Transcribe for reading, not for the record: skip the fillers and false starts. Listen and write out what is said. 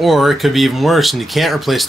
Or it could be even worse and you can't replace